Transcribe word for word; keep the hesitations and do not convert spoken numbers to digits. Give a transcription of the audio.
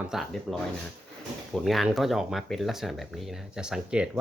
สะอาดเรียบร้อยนะฮะ ผลงานก็จะออกมาเป็นลักษณะแบบนี้นะจะสังเกตว่า